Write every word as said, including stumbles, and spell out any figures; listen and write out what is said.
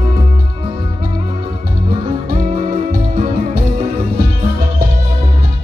(no speech)